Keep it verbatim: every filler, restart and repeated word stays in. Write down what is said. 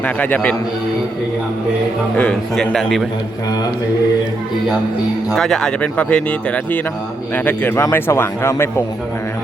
นะก็จะเป็น เออเสียงดังดีไหม ก็จะอาจจะเป็นประเพณีแต่ละที่เนาะนะถ้าเกิดว่าไม่สว่างก็ไม่ปรงนะครับ